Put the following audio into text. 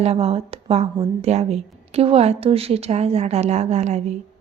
तलावात वाहून द्यावे किंवा तुळशीच्या झाडाला घालावे.